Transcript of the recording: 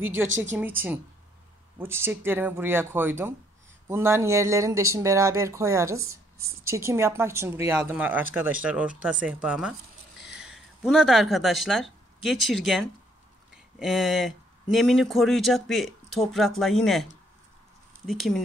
Video çekimi için bu çiçeklerimi buraya koydum. Bunların yerlerini de şimdi beraber koyarız. Çekim yapmak için buraya aldım arkadaşlar, orta sehpama. Buna da arkadaşlar geçirgen, nemini koruyacak bir toprakla yine dikimini.